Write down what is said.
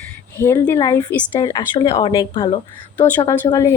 Healthy life style আসলে অনেক ভালো। তো সকাল সকালে।